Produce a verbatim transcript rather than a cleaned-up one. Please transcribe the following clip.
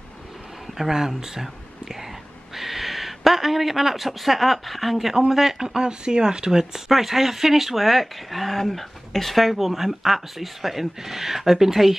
around, so yeah. But I'm gonna get my laptop set up and get on with it, and I'll see you afterwards. Right, I have finished work. Um, it's very warm. I'm absolutely sweating. I've been taking